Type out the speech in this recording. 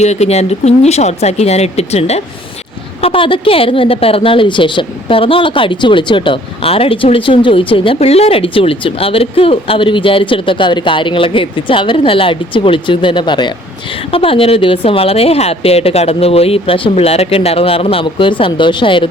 ഒക്കെ ഞാനൊരു കുഞ്ഞ് ഷോർട്സാക്കി ഞാൻ ഇട്ടിട്ടുണ്ട്. അപ്പോൾ അതൊക്കെയായിരുന്നു എന്റെ പിറന്നാൾ വിശേഷം. പിറന്നാളൊക്കെ അടിച്ചു പൊളിച്ചു കേട്ടോ. ആരടിച്ചു പൊളിച്ചു എന്ന് ചോദിച്ചു കഴിഞ്ഞാൽ പിള്ളേരടിച്ചു പൊളിച്ചു. അവർക്ക് അവർ വിചാരിച്ചിടത്തൊക്കെ അവർ കാര്യങ്ങളൊക്കെ എത്തിച്ച് അവർ നല്ല അടിച്ചു പൊളിച്ചു എന്ന് തന്നെ പറയാം. അപ്പോൾ അങ്ങനെ ഒരു ദിവസം വളരെ ഹാപ്പി ആയിട്ട് കടന്നുപോയി. ഇപ്രാവശ്യം പിള്ളേരൊക്കെ ഉണ്ടായിരുന്നു കാരണം നമുക്കൊരു സന്തോഷമായിരുന്നു.